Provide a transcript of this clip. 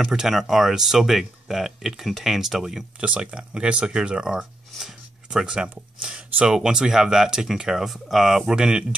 Pretend our R is so big that it contains W, just like that. Okay, so here's our R, for example. So once we have that taken care of, we're going to